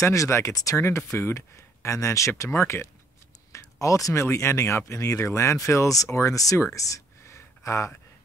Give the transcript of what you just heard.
Percentage of that gets turned into food and then shipped to market, ultimately ending up in either landfills or in the sewers.